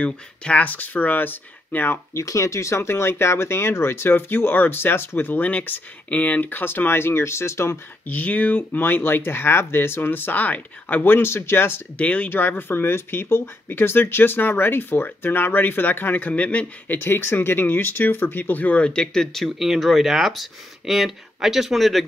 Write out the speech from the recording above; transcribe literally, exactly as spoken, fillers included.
Tasks for us. Now, you can't do something like that with Android. So if you are obsessed with Linux and customizing your system, you might like to have this on the side. I wouldn't suggest Daily Driver for most people because they're just not ready for it. They're not ready for that kind of commitment. It takes some getting used to for people who are addicted to Android apps. And I just wanted to